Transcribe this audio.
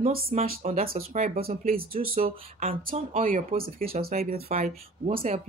Not smashed on that subscribe button, please do so and turn on your post notifications so you be notified once I upload.